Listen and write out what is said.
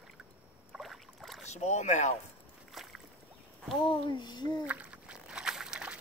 Smallmouth. Holy shit.